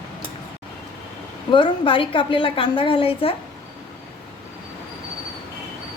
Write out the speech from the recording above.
वरून बारीक कापलेला कांदा घालायचा.